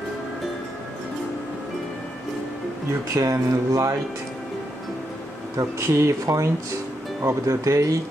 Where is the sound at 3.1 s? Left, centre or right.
Right.